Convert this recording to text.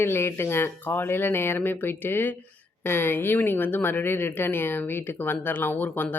லேட்டுங்க. காலையில் நேரமே போயிட்டு ஈவினிங் வந்து மறுபடியும் ரிட்டர்ன் என் வீட்டுக்கு வந்துடலாம், ஊருக்கு.